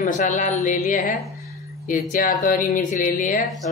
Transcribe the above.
मसाला ले लिया है, ये 4 तो हरी मिर्च ले ली है। और।